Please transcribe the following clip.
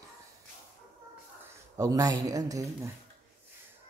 Ông này nữa thế này.